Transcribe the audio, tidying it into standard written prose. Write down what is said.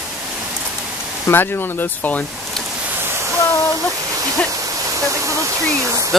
Imagine one of those falling. Whoa, look. They're like little trees.